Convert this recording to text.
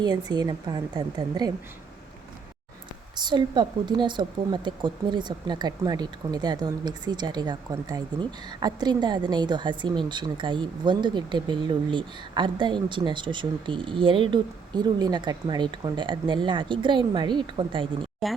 ಏನಪ್ಪ ಅಂತಂತಂದರೆ, ಸ್ವಲ್ಪ ಪುದೀನ ಸೊಪ್ಪು ಮತ್ತು ಕೊತ್ತಂಬರಿ ಸೊಪ್ಪನ್ನ ಕಟ್ ಮಾಡಿ ಇಟ್ಕೊಂಡಿದ್ದೆ. ಅದೊಂದು ಮಿಕ್ಸಿ ಜಾರಿಗೆ ಹಾಕ್ಕೊತಾ ಇದ್ದೀನಿ. 10ರಿಂದ 15 ಹಸಿಮೆಣಸಿನ್ಕಾಯಿ, ಒಂದು ಗೆಡ್ಡೆ ಬೆಳ್ಳುಳ್ಳಿ, ಅರ್ಧ ಇಂಚಿನಷ್ಟು ಶುಂಠಿ, 2 ಈರುಳ್ಳಿನ ಕಟ್ ಮಾಡಿ ಇಟ್ಕೊಂಡೆ. ಅದನ್ನೆಲ್ಲ ಹಾಕಿ ಗ್ರೈಂಡ್ ಮಾಡಿ ಇಟ್ಕೊತಾ ಇದ್ದೀನಿ.